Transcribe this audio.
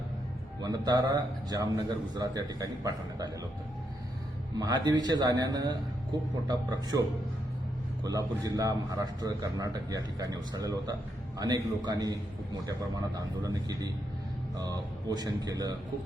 वनतारा, जामनगर, गुजरात या ठिकाणी पाठवण्यात आलेलं होतं. महादेवीच्या जाण्यानं खूप मोठा प्रक्षोभ कोल्हापूर जिल्हा, महाराष्ट्र, कर्नाटक या ठिकाणी उसळलेला होता. अनेक लोकांनी खूप मोठ्या प्रमाणात आंदोलनं केली, उपोषण केलं, खूप.